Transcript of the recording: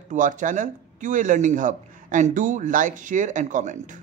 To our channel QA Learning Hub and do like, share and comment.